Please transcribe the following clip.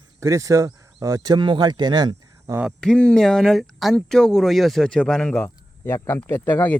그래서 접목할 때는 빗면을 안쪽으로 이어서 접하는 거, 약간 삐딱하게.